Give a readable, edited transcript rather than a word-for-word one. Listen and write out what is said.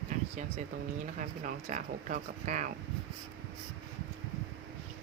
เขียนใส่ตรงนี้นะคะพี่น้องจ๋า6เท่ากับ9